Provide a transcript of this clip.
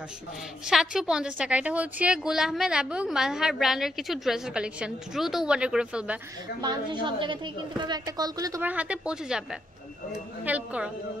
750 টাকা। এটা হচ্ছে গুল আহমেদ এবং মালহার ব্র্যান্ডের কিছু ড্রেসের কালেকশন। দ্রুত অর্ডার করে ফেলবে, বাংলাদেশের সব জায়গা থেকে কিনতে পারবে। একটা কল করলে তোমার হাতে পৌঁছে যাবে। হেল্প করো।